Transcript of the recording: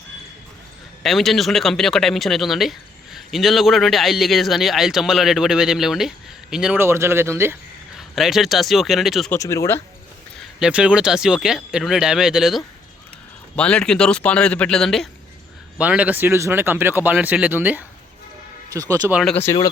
Timing chain చూసుకుంటే company యొక్క timing chain అవుతుందండి. ఇంజన్లో కూడా ఎటువంటి ఆయిల్ లీకేజెస్ కానీ, ఆయిల్ చంబలు కానీ ఎటువంటి ఏం లేవండి. ఇంజన్ కూడా ఒరిజినల్గా అవుతుంది. Right side chassis ఓకేనండి, చూసుకోవచ్చు మీరు కూడా. లెఫ్ట్ సైడ్ కూడా చాసీ ఓకే, ఎటువంటి డ్యామేజ్ అయితే లేదు. బానెట్కి ఇంతవరకు స్పానర్ అయితే పెట్టలేదండి. బానెట్ యొక్క సీల్ చూసుకుంటే కంపెనీ యొక్క బానెట్ సీల్ అయితే ఉంది, చూసుకోవచ్చు. బానెట్ యొక్క సీల్ కూడా.